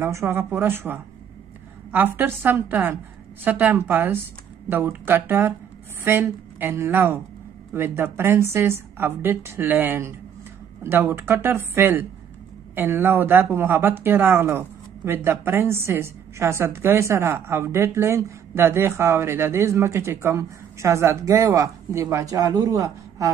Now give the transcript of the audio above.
شو، هغه پوره شوه. After some time، څه time پس، the woodcutter fell in love with the princess of that land. The woodcutter fell in love، دا په محبت کې راغلو، with the princess، شاهزادګۍ سره، of that land، د دې خاورې، د دې ځمکې چې کوم شاهزادګۍ وه، د باچا لور وه.